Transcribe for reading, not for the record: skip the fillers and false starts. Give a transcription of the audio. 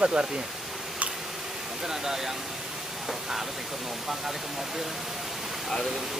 Apa tuh artinya? Mungkin ada yang halus ikut numpang kali ke mobil. Ada.